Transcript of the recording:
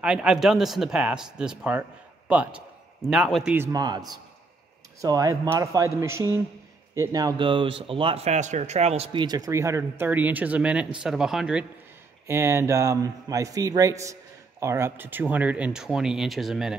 I've done this in the past, this part, but not with these mods. So I have modified the machine. It now goes a lot faster. Travel speeds are 330 inches a minute instead of 100. And my feed rates are up to 220 inches a minute.